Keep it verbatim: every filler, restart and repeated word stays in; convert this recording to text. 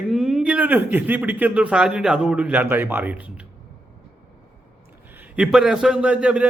എങ്കിലും ഒരു ഗതി പിടിക്കുന്ന ഒരു സാഹചര്യം അതോടും ഇല്ലാണ്ടായി മാറിയിട്ടുണ്ട്. ഇപ്പം രസം എന്താ വെച്ചാൽ ഇവർ.